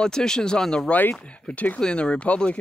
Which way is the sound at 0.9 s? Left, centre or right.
Left.